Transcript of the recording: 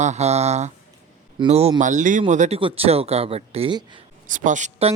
నువ్వు మళ్ళీ మొదటికి వచ్చావు కాబట్టి స్పష్టంగా.